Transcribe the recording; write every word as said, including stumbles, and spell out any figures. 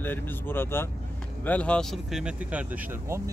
Burada. Velhasıl kıymetli kardeşler, on.